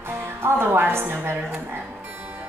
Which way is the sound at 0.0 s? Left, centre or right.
Right.